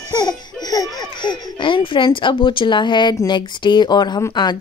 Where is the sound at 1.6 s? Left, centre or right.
Left.